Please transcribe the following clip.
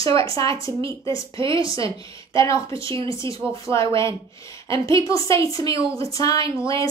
So excited to meet this person, then opportunities will flow in. And people say to me all the time, Liz,